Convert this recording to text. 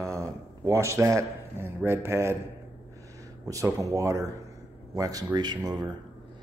Wash that and red pad with soap and water, wax and grease remover.